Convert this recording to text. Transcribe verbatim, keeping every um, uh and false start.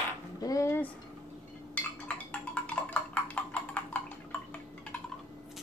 There it is.